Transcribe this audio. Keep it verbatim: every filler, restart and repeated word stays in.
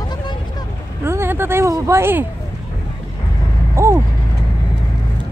Ano na yata tayo bababa eh. Oh.